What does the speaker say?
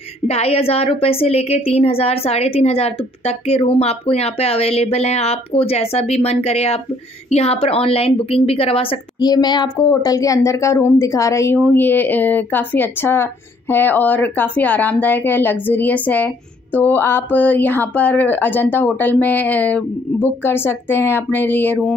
2500 रुपये से लेके 3000, 3500 तक के रूम आपको यहाँ पे अवेलेबल हैं। आपको जैसा भी मन करे आप यहाँ पर ऑनलाइन बुकिंग भी करवा सकते हैं। ये मैं आपको होटल के अंदर का रूम दिखा रही हूँ। ये काफ़ी अच्छा है और काफ़ी आरामदायक है, लग्जरियस है। तो आप यहाँ पर अजंता होटल में बुक कर सकते हैं अपने लिए रूम।